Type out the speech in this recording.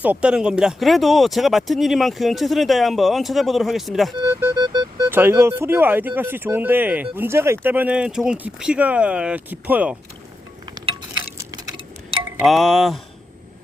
수 없다는 겁니다. 그래도 제가 맡은 일이만큼 최선을 다해 한번 찾아보도록 하겠습니다. 자, 이거 소리와 아이디 값이 좋은데 문제가 있다면은 조금 깊이가 깊어요. 아.